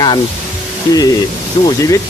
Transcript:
านที่สู้ชีวิต